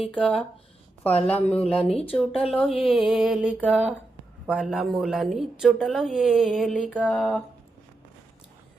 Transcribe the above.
ఫలములని చుటలో ఏలిక, ఫలములని చుటలో ఏలిక.